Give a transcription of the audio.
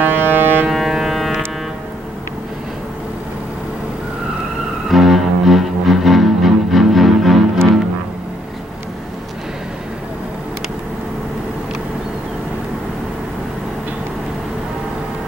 (no speech)